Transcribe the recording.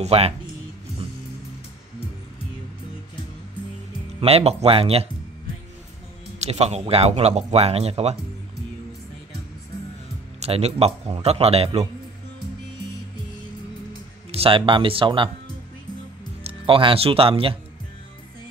Vàng. Mé bọc vàng nha. Cái phần hột gạo cũng là bọc vàng đó nha các bác. Đây, nước bọc còn rất là đẹp luôn. Size 36 năm. Con hàng sưu tầm nha.